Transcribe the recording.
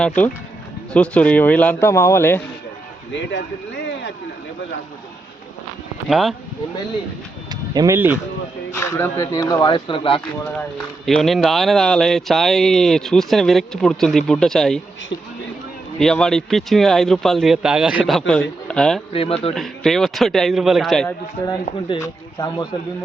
అన్నట్టు చూస్తుర్రు. ఇగో వీళ్ళంతా మా వాళ్ళే. ఆ? ఎమ్మెల్యే. చూడండి, నేను కూడా వాడేస్తున్నా గ్లాస్. ఇగో నేను తాగనే తాగాలి. చాయ్ చూస్తేనే విరక్తి పుడుతుంది, బుడ్డ చాయ్. ఇక వాడు ఇప్పించింది 5 రూపాయలు, ఇక తాగాక తప్పదు. ఆ? ప్రేమతోటి. ప్రేమతోటి 5 రూపాయలకి చాయ్. అనుకుంటే సమోసాలు.